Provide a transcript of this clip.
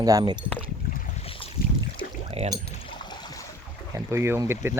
Gamit. Ayan. Yan po yung bitbit.